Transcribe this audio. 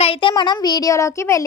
అయితే మనం వీడియోలోకి వెళ్ళి.